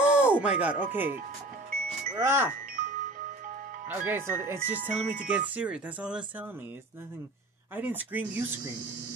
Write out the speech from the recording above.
Oh my god, okay. Okay, so it's just telling me to get serious. That's all it's telling me. It's nothing. I didn't scream, you screamed.